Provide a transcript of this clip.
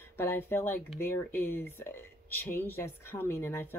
But I feel like there is change that's coming, and I feel